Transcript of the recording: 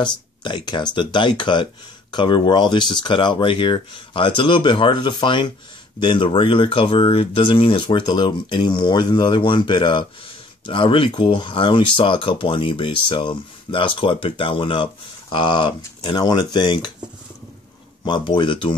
Die cut cover where all this is cut out right here. It's a little bit harder to find than the regular cover. It doesn't mean it's worth a little any more than the other one, but really cool. I only saw a couple on eBay, so that was cool. I picked that one up. And I want to thank my boy, the Doom.